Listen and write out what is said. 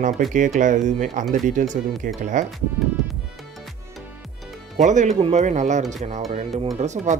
நான் போய் கேட்கல எதுவுமே, அந்த டீட்டெயில்ஸ் எதுவும் கேட்கல. குழந்தைகளுக்கு உண்மையாகவே நல்லா இருந்துச்சுங்க. நான் ஒரு 2-3 ட்ரெஸ்ஸு பார்த்தேன்.